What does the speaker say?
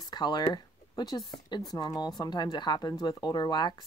Color, which is, it's normal. Sometimes it happens with older wax.